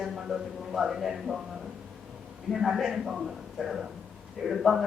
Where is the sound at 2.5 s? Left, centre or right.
Centre.